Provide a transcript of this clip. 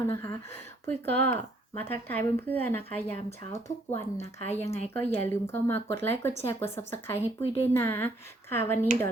นะคะปุ้ยก็มาทักทายเพื่อนๆนะคะ ยามเช้าทุกวันนะคะ ยังไงก็อย่าลืมเข้ามากดไลค์กดแชร์กด Subscribe ให้ปุ้ยด้วยนะ ค่ะวันนี้เดี๋ยว